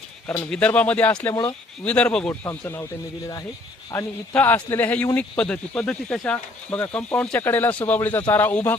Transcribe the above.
कारण विदर्भामध्ये असल्यामुळं विदर्भ गोट फार्मचं नाव त्यांनी दिलेलं आहे. आणि इथं असलेल्या ह्या युनिक पद्धती पद्धती कशा बघा, कंपाऊंडच्या कडेला सुबाबळीचा चारा उभा.